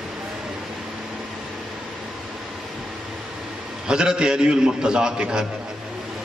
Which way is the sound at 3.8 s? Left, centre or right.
Right.